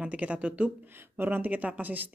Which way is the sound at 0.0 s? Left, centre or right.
Centre.